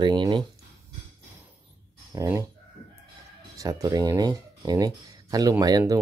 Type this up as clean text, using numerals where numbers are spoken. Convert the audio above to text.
Ring ini, nah ini satu ring ini kan lumayan tuh.